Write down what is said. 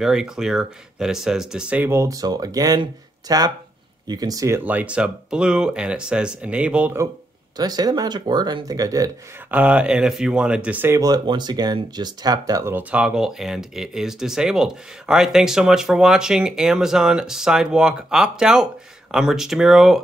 Very clear that it says disabled. So again, tap, you can see it lights up blue and it says enabled. Oh, did I say the magic word? I didn't think I did. And if you want to disable it, once again, just tap that little toggle and it is disabled. All right, thanks so much for watching Amazon Sidewalk Opt-Out. I'm Rich DeMuro.